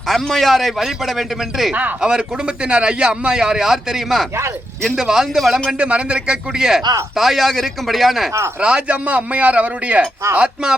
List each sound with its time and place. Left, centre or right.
0.1 s a man's voice: centre
2.0 s a man's voice: centre
5.8 s a man's voice: centre
8.6 s a man's voice: centre